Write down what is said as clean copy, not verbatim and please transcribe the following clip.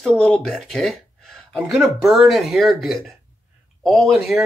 A little bit, okay? I'm gonna burn in here good. All in here.